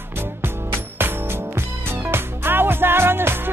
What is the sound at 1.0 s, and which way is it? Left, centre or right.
Music, right.